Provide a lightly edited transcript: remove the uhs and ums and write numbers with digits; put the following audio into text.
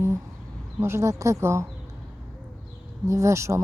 Może dlatego nie weszłam.